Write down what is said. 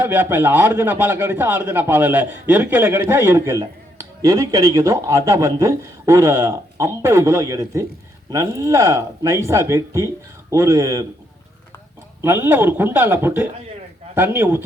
வேப்ப இல்லை, ஆடுதின பாலை கிடைச்சா ஆடுதின பாலை இல்லை, எருக்கையில் கிடைச்சா எருக்கை இல்லை. எது கிடைக்குதோ அதை வந்து ஒரு 50 கிலோ எடுத்து நல்லா நைஸாக வெட்டி ஒரு நல்ல ஒரு குண்டால போட்டு தண்ணி ஊற்றி.